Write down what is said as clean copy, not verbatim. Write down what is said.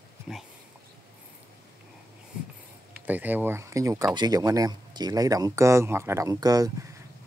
Này. Tùy theo cái nhu cầu sử dụng anh em, chỉ lấy động cơ hoặc là động cơ.